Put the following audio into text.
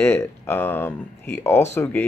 It. He also gave